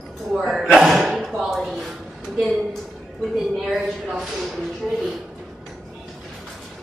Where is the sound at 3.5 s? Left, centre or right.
Centre.